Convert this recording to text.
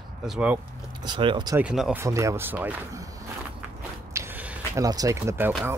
as well. So I've taken that off on the other side, and I've taken the belt out.